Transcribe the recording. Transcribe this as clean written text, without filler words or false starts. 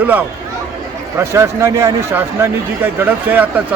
आहोत. प्रशासनाने आणि शासनाने जी काही दडपशाही आता.